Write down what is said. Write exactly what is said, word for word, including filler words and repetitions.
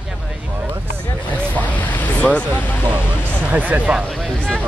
Fireworks? Yeah, it's fireworks. What? Fireworks. I said fireworks.